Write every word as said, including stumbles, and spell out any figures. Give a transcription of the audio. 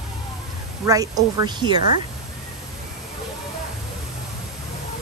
Right over here.